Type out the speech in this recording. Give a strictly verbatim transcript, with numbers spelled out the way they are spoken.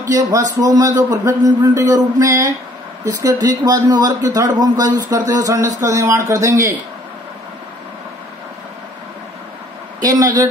की first form है जो परफेक्ट इन्फिनिटिव के रूप में है। इसके ठीक बाद में वर्ब की थर्ड फॉर्म का यूज करते हुए सेंटेंस का निर्माण कर देंगे। A negative.